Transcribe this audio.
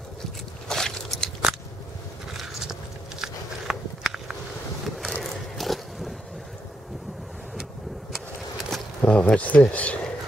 Oh, what's this?